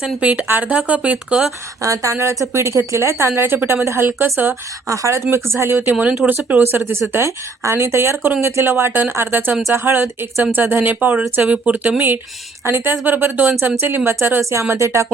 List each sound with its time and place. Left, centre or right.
0.0 s speech: right
0.4 s speech: right
0.7 s speech: right
1.8 s a woman's voice: right
4.9 s speech: right
5.9 s speech: right
6.7 s speech: right